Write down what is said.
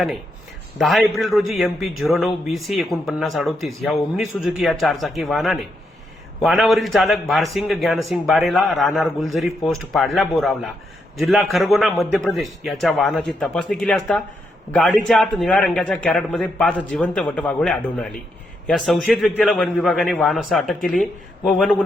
10 April रोजी MP 09 BC 4938 या omni Suzuki या चारचाकी वाहनावरील चालक भारसिंग ज्ञानसिंग बारेला, राहणार गुलजरी, पोस्ट पाडला बोरावला, जिल्हा खरगोना, मध्य प्रदेश याच्या वाहनाची तपासणी केली असता गाडीच्या आत निळ्या रंगाच्या कॅरेटमध्ये पाच जिवंत वटवाघुळे आढळून आली. या संशयित व्यक्तीला वन विभागाने वाहनासह अटक केली व वन.